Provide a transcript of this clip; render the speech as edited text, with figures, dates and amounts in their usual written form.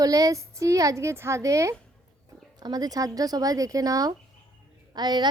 চলে এসেছি আজকে ছাদে। আমাদের ছাদটা সবাই দেখে নাও। আর এরা।